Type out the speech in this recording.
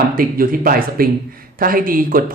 ติดอยู่ที่ปลายสปริง ถ้าให้ดีกด